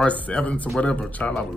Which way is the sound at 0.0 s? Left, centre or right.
Left.